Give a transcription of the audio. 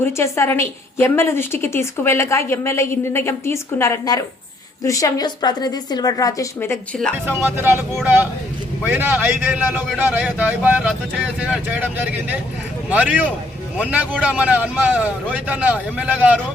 గురి చేశారని ఎమ్మెల్యే దృష్టికి తీసుకువెళ్లగా ఎమ్మెల్యే ఈ నిర్ణయం తీసుకున్నారన్నారు. దృశ్యం న్యూస్ ప్రతినిధి సిల్వర్ రాజేష్, మెదక్ జిల్లా. సంవత్సరాలు కూడా పోయిన 5 ఏళ్లలో కూడా రద్దు చేయడం జరిగింది. మరియు మొన్న కూడా మన రోహిత్ అన్న ఎమ్మెల్యే గారు.